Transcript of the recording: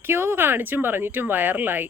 കാണിച്ചും പറഞ്ഞിട്ടും വൈറലായി.